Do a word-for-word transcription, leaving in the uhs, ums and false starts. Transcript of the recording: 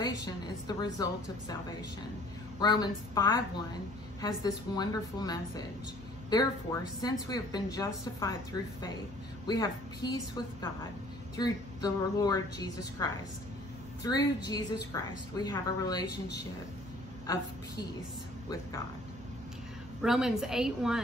Is the result of salvation. Romans five one has this wonderful message. Therefore, since we have been justified through faith, we have peace with God through the Lord Jesus Christ. Through Jesus Christ, we have a relationship of peace with God. Romans eight one.